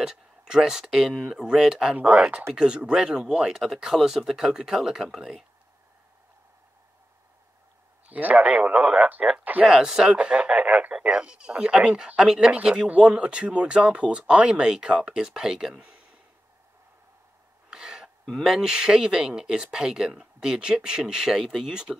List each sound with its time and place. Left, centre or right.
0.0 s speech: centre
2.0 s speech: right
8.1 s speech: right
9.7 s speech: centre
10.1 s speech: right
17.6 s throat clearing: centre
18.4 s speech: centre